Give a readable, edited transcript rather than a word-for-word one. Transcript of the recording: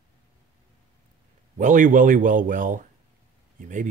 Welly, welly, well, well. You may be